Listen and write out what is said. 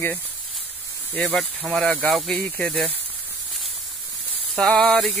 ये बट हमारा गांव के ही खेत है सारी।